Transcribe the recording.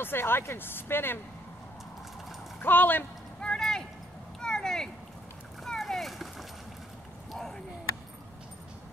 Say I can spin him. Call him. Birdie! Birdie! Birdie! Birdie!